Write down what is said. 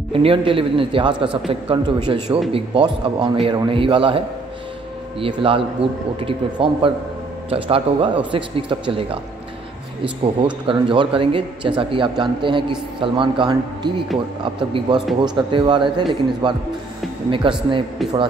Indian television इतिहास का सबसे controversial show big boss अब ऑन एयर होने ही वाला है। ये फ़िलहाल बूट OTT platform पर स्टार्ट होगा और 6 वीक तक चलेगा। इसको होस्ट करण जौहर करेंगे। जैसा कि आप जानते हैं कि सलमान खान टीवी को अब तक बिग बॉस को होस्ट करते हुए आ रहे थे, लेकिन इस बार मेकर्स ने थोड़ा।